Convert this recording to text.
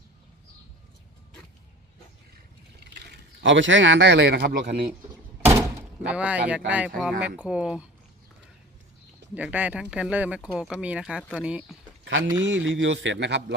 เอาไปใช้งานได้เลยนะครับรถคันนี้ ไม่ว่าอยากได้พร้อมแมคโคร อยากได้ทั้งเทรลเลอร์แมคโครก็มีนะคะ ตัวนี้ คันนี้รีวิวเสร็จนะครับ